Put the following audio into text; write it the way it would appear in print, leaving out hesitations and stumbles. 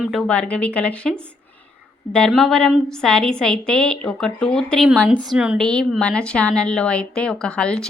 To Bhargavi collections. Dharmavaram saris అయితే ఒక 2-3 months నుండి మన ఛానల్లో అయితే ఒక హల్చల్.